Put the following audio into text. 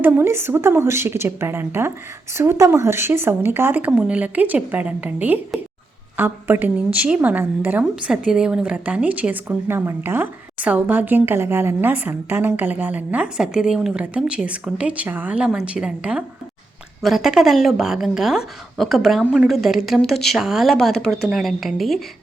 ముని సూత మహర్షికి చెప్పాడంట. సూత మహర్షి శౌనకాదిక మునులకి చెప్పాడంటండి. అప్పటి నుంచి మనందరం సత్యదేవుని వ్రతాన్ని చేసుకుంటున్నామంట. సౌభాగ్యం కలగాలన్నా సంతానం కలగాలన్నా సత్యదేవుని వ్రతం చేసుకుంటే చాలా మంచిదంట. వ్రత కథల్లో భాగంగా ఒక బ్రాహ్మణుడు దరిద్రంతో చాలా బాధపడుతున్నాడంటండి.